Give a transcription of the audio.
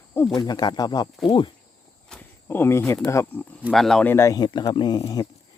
โอ้บรรยากาศรอบๆอุ้ย โอ้มีเห็ดนะครับ บ้านเรานี่ได้เห็ดนะครับ นี่เห็ด